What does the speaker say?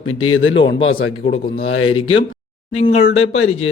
Submit ചെയ്ത് loan പാസ്സാക്കി കൊടുക്കുന്നതായിരിക്കും. നിങ്ങളുടെ പരിചയ.